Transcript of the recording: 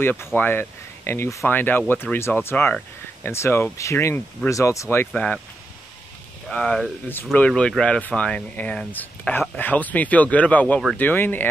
Apply it, and you find out what the results are. And so hearing results like that is really, really gratifying and helps me feel good about what we're doing.